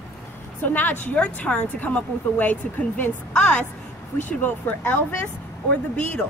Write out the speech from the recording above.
So now it's your turn to come up with a way to convince us if we should vote for Elvis or the Beatles.